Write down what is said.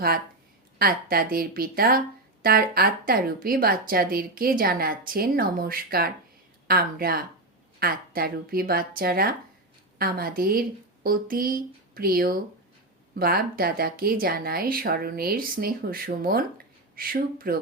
আত্মাদের পিতা তার আত্মারূপী বাচ্চাদেরকে জানাচ্ছেন নমস্কার। আমরা আত্মারূপী বাচ্চারা আমাদের অতি প্রিয় বাপ দাদাকে জানাই স্মরণের স্নেহ সুমন সুপ্রভাত।